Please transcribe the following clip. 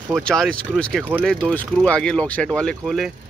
4 screw इसके खोले, 2 screw आगे लॉक सेट वाले खोले।